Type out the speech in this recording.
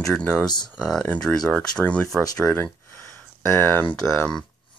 Injured nose. Injuries are extremely frustrating, and